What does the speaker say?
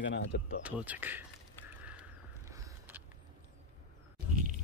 かな、ちょっと。到着。